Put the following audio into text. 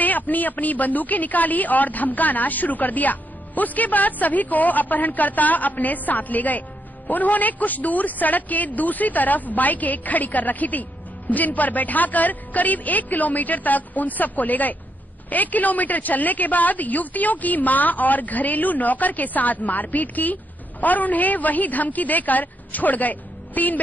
अपनी अपनी बंदूकें निकाली और धमकाना शुरू कर दिया। उसके बाद सभी को अपहरणकर्ता अपने साथ ले गए। उन्होंने कुछ दूर सड़क के दूसरी तरफ बाइकें खड़ी कर रखी थी, जिन पर बैठाकर करीब 1 किलोमीटर तक उन सबको ले गए। 1 किलोमीटर चलने के बाद युवतियों की मां और घरेलू नौकर के साथ मारपीट की और उन्हें वहीं धमकी देकर छोड़ गए। 3।